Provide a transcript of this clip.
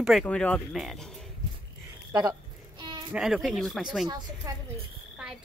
Break a window, I'll be mad. Back up. I'm gonna end up hitting you with my swing. Probably $5.